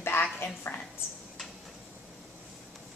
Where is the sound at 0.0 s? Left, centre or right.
Left.